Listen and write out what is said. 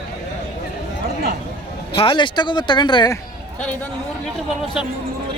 ಹಾಲು ಎಷ್ಟು ತಗೋಬೋದು ತಗೊಂಡ್ರೆ? ಸರ್, ಇದೊಂದು 3 ಲೀಟ್ರ್ ಬರ್ಬೋದು ಸರ್, 3, 3.5.